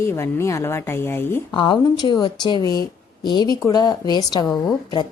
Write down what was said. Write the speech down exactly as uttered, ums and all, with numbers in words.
ఇవన్నీ అలవాటయ్యాయి. ఆవు నుంచి వచ్చేవి ఏవి కూడా వేస్ట్ అవ్వవు. ప్రతి.